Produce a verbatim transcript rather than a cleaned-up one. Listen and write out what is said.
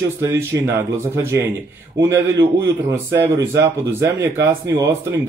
Usledeće i naglo zahlađenje. U nedelju ujutru na severu i zapadu zemlje, kasnije u ostalim